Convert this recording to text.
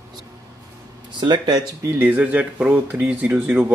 Select HP LaserJet Pro 3001.